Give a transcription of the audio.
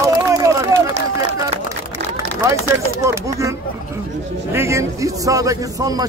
Uzun yıllar hizmet edecekler. Kayserispor bugün ligin iç sahadaki son maçı.